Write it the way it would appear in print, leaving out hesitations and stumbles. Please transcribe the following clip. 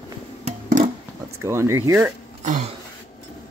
Let's go under here.